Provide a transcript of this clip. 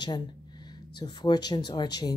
So fortunes are changing.